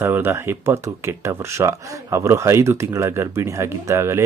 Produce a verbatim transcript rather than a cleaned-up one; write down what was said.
ಸಾವಿರದ ಇಪ್ಪತ್ತು ಕೆಟ್ಟ ವರ್ಷ. ಅವರು ಐದು ತಿಂಗಳ ಗರ್ಭಿಣಿಯಾಗಿದ್ದಾಗಲೇ.